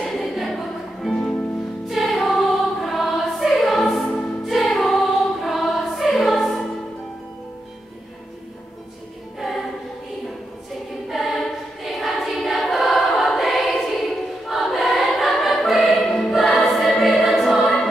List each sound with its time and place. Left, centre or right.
0.0 s music: centre
1.9 s choir: centre
9.4 s choir: centre
11.1 s choir: centre